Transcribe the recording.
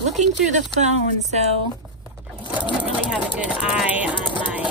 Looking through the phone, so I don't really have a good eye on my